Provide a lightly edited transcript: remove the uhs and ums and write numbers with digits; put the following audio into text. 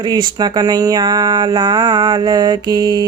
Krishna Kanaiya લાલ કી.